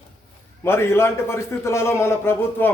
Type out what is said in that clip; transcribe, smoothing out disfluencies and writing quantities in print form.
మరి ఇలాంటి పరిస్థితులలో మన ప్రభుత్వం.